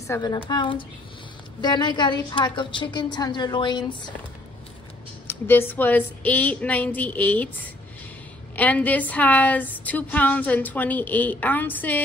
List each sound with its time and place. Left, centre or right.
0.0 s a woman's voice: centre
5.2 s a woman's voice: centre